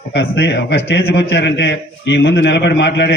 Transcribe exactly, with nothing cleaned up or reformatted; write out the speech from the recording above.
ఒక స్టే- ఒక స్టేజ్కి వచ్చారంటే మీ ముందు నిలబడి మాట్లాడే.